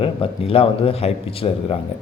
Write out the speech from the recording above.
But நிலா வந்து high பிச்சில் இருக்கிறாங்க.